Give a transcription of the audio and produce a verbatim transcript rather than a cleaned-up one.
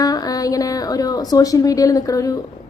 ഇങ്ങനെ ഒരു സോഷ്യൽ മീഡിയയിൽ നിൽക്കുന്ന ഒരു.